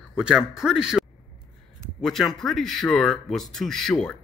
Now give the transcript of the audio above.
Which I'm pretty sure was too short.